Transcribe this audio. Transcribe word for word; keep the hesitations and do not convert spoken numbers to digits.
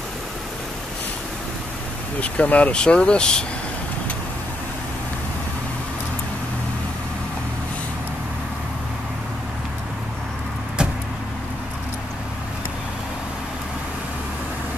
Just come out of service.